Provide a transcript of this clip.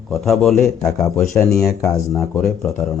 কথা বলে টাকা পয়সা নিয়ে কাজ না করে প্রতারণা।